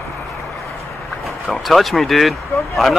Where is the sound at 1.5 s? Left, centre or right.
Centre.